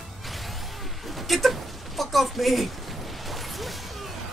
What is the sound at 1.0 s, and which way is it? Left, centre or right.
Speech, centre.